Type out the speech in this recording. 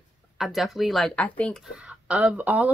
I'm definitely like, I think of all